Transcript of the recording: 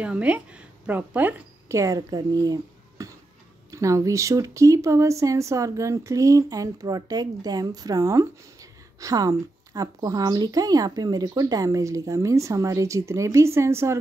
हमें proper care करनी है। Now we should keep our sense organ clean and protect them from harm. आपको harm लिखा है, यहाँ पे मेरे को डैमेज लिखा, मीन्स हमारे जितने भी सेंस ऑर्गन।